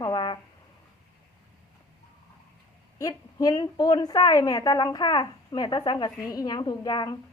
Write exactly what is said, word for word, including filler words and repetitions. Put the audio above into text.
เพราะว่า อิฐหินปูนทรายแม้แต่หลังคาแม้แต่สังกะสีอีหยังทุกอย่าง